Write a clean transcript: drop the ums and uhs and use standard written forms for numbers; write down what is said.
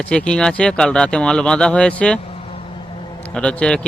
Checking আছে, কাল রাতে মাল বাঁধা হয়েছে। এটা হচ্ছে।